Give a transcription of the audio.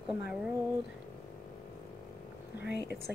Look at my world. Right? It's like